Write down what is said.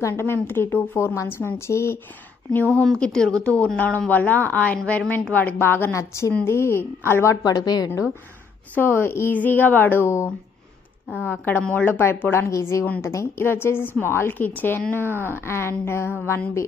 ఎందుకంటే మేము 3 to 4 months నుంచి న్యూ హోమ్కి తిరుగుతూ ఉండడం వల్ల ఆ ఎన్వైర్న్మెంట్ వాడికి బాగా నచ్చింది, అలవాటు పడిపోయిండు. సో ఈజీగా వాడు అక్కడ మోల్డప్ అయిపోవడానికి ఈజీగా ఉంటుంది. ఇది వచ్చేసి small kitchen and 1